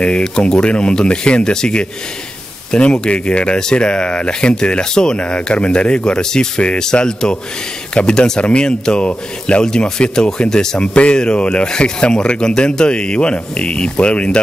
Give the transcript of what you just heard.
Concurrieron un montón de gente, así que tenemos que agradecer a la gente de la zona, a Carmen de Areco, Arrecife, Salto, Capitán Sarmiento, la última fiesta hubo gente de San Pedro, la verdad que estamos re contentos y bueno, y poder brindar.